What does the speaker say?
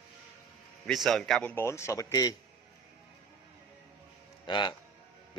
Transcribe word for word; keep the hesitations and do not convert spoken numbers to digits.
Vision K bốn mươi bốn Sparky. À.